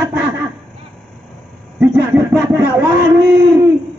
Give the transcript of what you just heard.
Dijak debat gak wani.